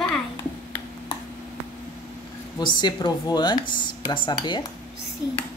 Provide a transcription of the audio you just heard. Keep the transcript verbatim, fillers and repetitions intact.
Vai. Você provou antes para saber? Sim.